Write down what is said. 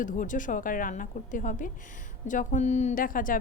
ধৈর্য সহকারে রান্না করতে হবে। যখন দেখা যাবে।